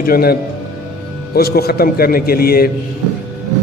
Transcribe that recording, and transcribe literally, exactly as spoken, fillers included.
जो है ना उसको ख़त्म करने के लिए।